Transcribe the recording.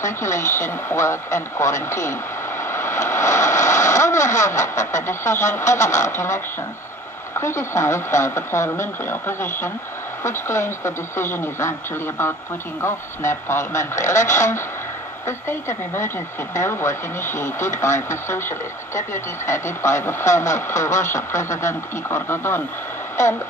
Circulation, work and quarantine. Rumor has it that the decision is about elections. Criticized by the parliamentary opposition, which claims the decision is actually about putting off snap parliamentary elections, the state of emergency bill was initiated by the socialist deputies headed by the former pro-Russia president Igor Dodon and